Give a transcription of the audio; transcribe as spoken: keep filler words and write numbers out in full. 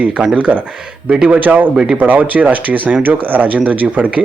कांडेलकर, बेटी बचाव बेटी पढाओचे राष्ट्रीय संयोजक राजेंद्रजी फडके.